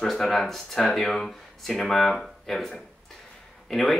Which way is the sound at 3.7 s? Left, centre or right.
Centre.